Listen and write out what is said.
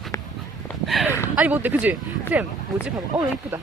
아니, 뭐 어때, 그지? 쌤, 뭐지? 봐봐. 어, 이쁘다.